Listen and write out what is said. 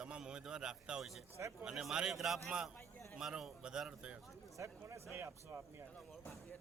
તમામ ઉમેદવાર રાખતા હોય છે અને મારી ગ્રાફમાં મારો વધારો થયો છે. સાહેબ, કોને શ્રેય આપશો આપની?